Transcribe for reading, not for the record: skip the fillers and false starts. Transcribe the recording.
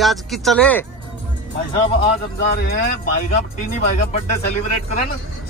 आज की चले? भाई साहब आज हम जा रहे हैं भाई का, टीनी भाई का बर्थडे सेलिब्रेट करन।